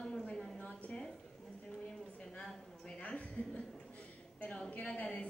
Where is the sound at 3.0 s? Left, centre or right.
Left.